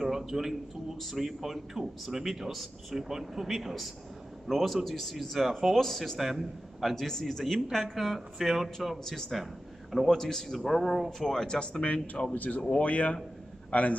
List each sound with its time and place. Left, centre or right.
0.3 s a man's voice: centre
6.1 s speech: centre
10.0 s speech: centre
11.8 s a man's voice: left